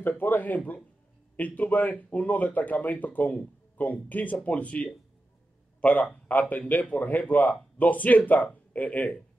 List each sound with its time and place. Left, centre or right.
0.2 s a man's voice: left